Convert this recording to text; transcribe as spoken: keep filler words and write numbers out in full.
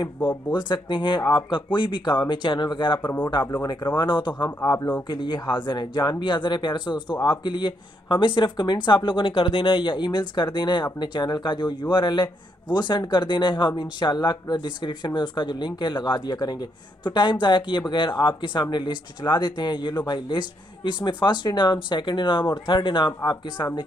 बोल सकते हैं। आपका कोई भी काम है, चैनल वगैरह प्रमोट आप लोगों ने करवाना हो तो हम आप लोगों के लिए हाजिर हैं, जान भी हाजिर है प्यारे से दोस्तों आपके लिए। हमें सिर्फ कमेंट्स आप लोगों ने कर देना है या ईमेल्स कर देना है, अपने चैनल का जो U R L है वो सेंड कर देना है, हम इंशाल्लाह डिस्क्रिप्शन में उसका जो लिंक है लगा दिया करेंगे। तो टाइम ज़ाया किए बगैर आपके सामने लिस्ट चला देते हैं। ये लो भाई लिस्ट, इसमें फर्स्ट इनाम, सेकंड इनाम और थर्ड इनाम आपके सामने।